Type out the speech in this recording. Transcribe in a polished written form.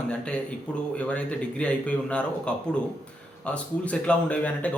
అంటే ఇప్పుడు ఎవరైతే డిగ్రీ అయిపోయి ఉన్నారో ఒకప్పుడు స్కూల్స్ ఎట్లా ఉండేవి అని అంటే.